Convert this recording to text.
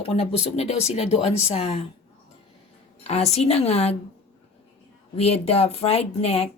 Kung nabusog na daw sila doon sa sinangag with the fried neck.